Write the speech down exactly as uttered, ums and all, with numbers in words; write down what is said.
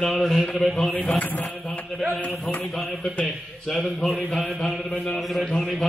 Dollar, ten to twenty-five, five, five to now twenty-five, fifty, seven twenty-five, five to nine to twenty-five.